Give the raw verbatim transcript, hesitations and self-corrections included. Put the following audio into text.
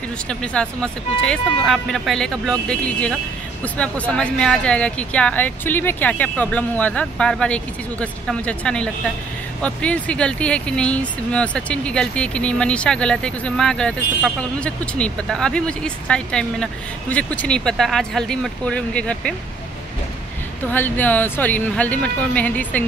फिर उसने अपनी सासू माँ से पूछा। ये सब आप मेरा पहले का ब्लॉग देख लीजिएगा, उसमें आपको समझ में आ जाएगा कि क्या एक्चुअली में क्या क्या प्रॉब्लम हुआ था। बार बार एक ही चीज़ को घसीटना मुझे अच्छा नहीं लगता है। और प्रिंस की गलती है कि नहीं, सचिन की गलती है कि नहीं, मनीषा गलत है कि उसकी माँ गलत है, उसके पापा गलत, मुझे कुछ नहीं पता। अभी मुझे इस टाइम में ना मुझे कुछ नहीं पता। आज हल्दी मटकोर है उनके घर पे, तो हल्दी सॉरी हल्दी मटकोर मेहंदी संगीत।